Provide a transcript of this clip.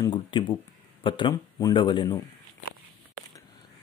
గుర్తింపు పత్రం ఉండవలెను.